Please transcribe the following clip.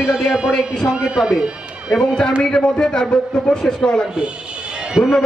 দেওয়ার পরে একটি সংকেত পাবে এবং 4 মিনিটের মধ্যে তার বক্তব্য শেষ করা লাগবে। ধন্যবাদ।